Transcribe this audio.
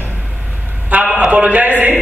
I'm apologizing.